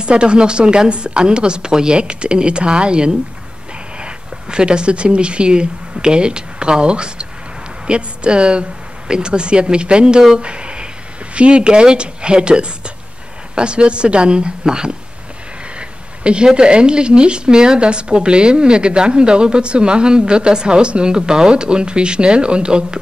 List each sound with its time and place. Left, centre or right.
0.0 s speech: right
16.3 s speech: right